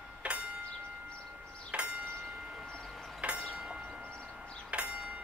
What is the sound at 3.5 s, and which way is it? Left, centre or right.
Train, centre.